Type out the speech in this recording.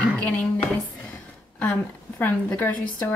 Getting this from the grocery store.